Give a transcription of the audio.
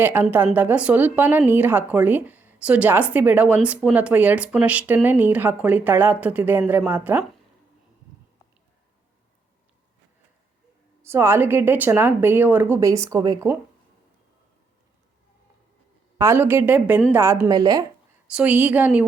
ಅಂತ ಅಂದಾಗ ಸ್ವಲ್ಪನ ನೀರು ಹಾಕ್ಕೊಳ್ಳಿ. ಸೊ ಜಾಸ್ತಿ ಬೇಡ, 1 ಸ್ಪೂನ್ ಅಥವಾ 2 ಸ್ಪೂನ್ ಅಷ್ಟೇ ನೀರು ಹಾಕ್ಕೊಳ್ಳಿ, ತಳ ಹತ್ತುತ್ತಿದೆ ಅಂದರೆ ಮಾತ್ರ. ಸೊ ಆಲೂಗೆಡ್ಡೆ ಚೆನ್ನಾಗಿ ಬೇಯೋವರೆಗೂ ಬೇಯಿಸ್ಕೋಬೇಕು. ಆಲೂಗೆಡ್ಡೆ ಬೆಂದಾದಮೇಲೆ ಸೊ ಈಗ ನೀವು